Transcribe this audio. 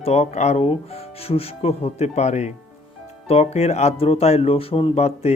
ত্বক আরও শুষ্ক হতে পারে। ত্বকের আর্দ্রতায় লোশন বা তেল।